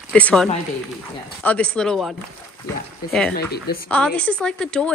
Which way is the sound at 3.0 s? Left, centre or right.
Left.